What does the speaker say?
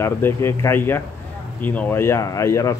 De que caiga y no vaya a ir a.